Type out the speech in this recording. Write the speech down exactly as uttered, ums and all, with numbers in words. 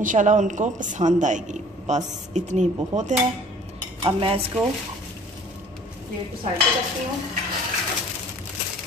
इंशाल्लाह उनको पसंद आएगी। बस इतनी बहुत है। अब मैं इसको प्लेट को साइड पे करती हूँ।